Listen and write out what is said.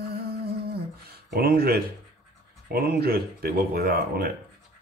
100. 100. Be lovely that, wouldn't it?